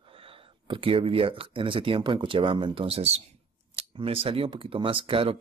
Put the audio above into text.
Porque yo vivía en ese tiempo en Cochabamba, entonces me salió un poquito más caro.